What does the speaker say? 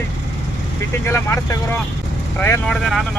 Fitting ಎಲ್ಲ ಮಾಡಿಸ್ತೇ ಗುರು. Trial ನೋಡಿದೆ ನಾನು.